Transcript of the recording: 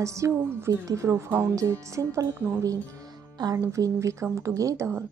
You with the profound yet simple knowing, and when we come together.